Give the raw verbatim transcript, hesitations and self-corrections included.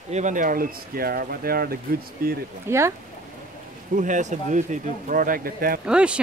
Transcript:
Even they are look scared, but they are the good spirit one. Yeah? Who has a duty to protect the temple? В общем.